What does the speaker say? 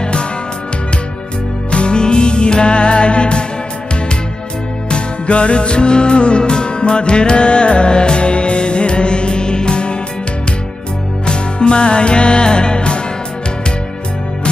तिमीलाई गर्छु म धेरै धेरै माया।